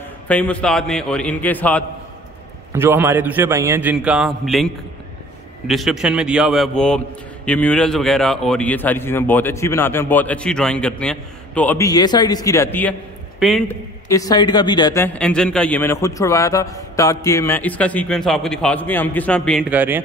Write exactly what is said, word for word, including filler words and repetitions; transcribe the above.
फ़हीम उस्ताद ने, और इनके साथ जो हमारे दूसरे भाई हैं जिनका लिंक डिस्क्रिप्शन में दिया हुआ है, वो ये म्यूरल्स वगैरह और ये सारी चीज़ें बहुत अच्छी बनाते हैं और बहुत अच्छी ड्राइंग करते हैं। तो अभी ये साइड इसकी रहती है, पेंट इस साइड का भी रहता है इंजन का, ये मैंने खुद छुड़वाया था ताकि मैं इसका सीक्वेंस आपको दिखा सकूँ हम किस तरह पेंट कर रहे हैं।